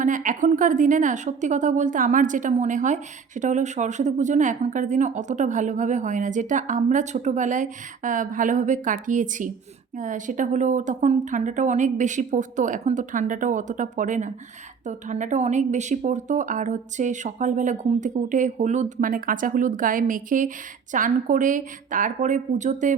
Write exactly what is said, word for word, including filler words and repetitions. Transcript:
মানে এখনকার দিনে না সত্যি কথা বলতে আমার যেটা মনে হয় সেটা হলো সরস্বতী পুজো না এখনকার দিনে অতটা ভালোভাবে হয় না, যেটা আমরা ছোটোবেলায় ভালোভাবে কাটিয়েছি। সেটা হলো তখন ঠান্ডাটাও অনেক বেশি পড়তো, এখন তো ঠান্ডাটাও অতটা পড়ে না। তো ঠান্ডাটাও অনেক বেশি পড়তো। আর হচ্ছে সকালবেলা ঘুম থেকে উঠে হলুদ মানে কাঁচা হলুদ গায়ে মেখে চান করে তারপরে পুজোতে।